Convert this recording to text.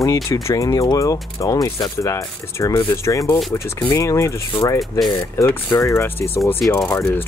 We need to drain the oil. The only step to that is to remove this drain bolt, which is conveniently just right there. It looks very rusty, so we'll see how hard it is.